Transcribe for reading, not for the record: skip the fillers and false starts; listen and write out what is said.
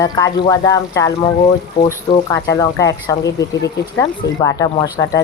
কাজু বাদাম, চালমগজ, পোস্ত, কাঁচা লঙ্কা একসঙ্গে বেটে রেখেছিলাম, সেই বাটা মশলাটা।